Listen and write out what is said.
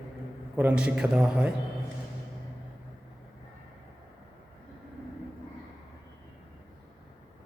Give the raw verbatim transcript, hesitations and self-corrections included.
কোরআন শিক্ষা দেওয়া হয়।